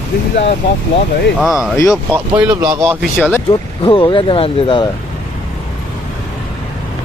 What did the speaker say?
This is our first vlog है। यो पहिलो vlog official है। जोतको हो क्या त्यो मान्छे तर।